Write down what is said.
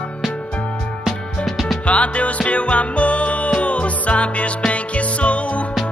Adeus, meu amor, sabes bem que sou.